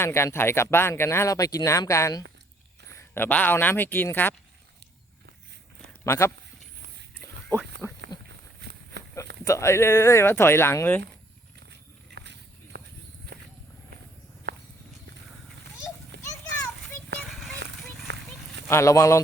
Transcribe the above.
านกันไถกลับบ้านกันนะ เราไปกินน้ำกัน เดี๋ยวป้าเอาน้ำให้กินครับ มาครับ โอ๊ยโอ๊ย ถอยเลยมาถอยหลังเลย อ่ะระวังรอง